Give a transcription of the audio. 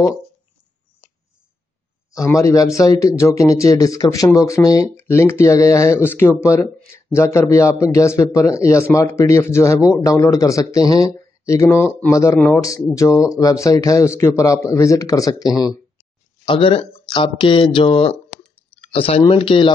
हमारी वेबसाइट जो कि नीचे डिस्क्रिप्शन बॉक्स में लिंक दिया गया है उसके ऊपर जाकर भी आप गैस पेपर या स्मार्ट PDF जो है वो डाउनलोड कर सकते हैं। इग्नू मदर नोट्स जो वेबसाइट है उसके ऊपर आप विजिट कर सकते हैं। अगर आपके जो असाइनमेंट के अलावा।